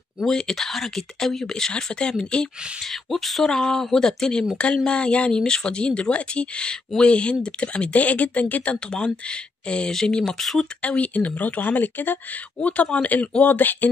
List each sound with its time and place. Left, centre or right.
0.3 s speech: centre
2.8 s speech: centre
3.4 s speech: centre
5.3 s speech: centre; by 8.7 s left
8.7 s speech: left
10.8 s speech: left
12.5 s speech: left
13.4 s speech: left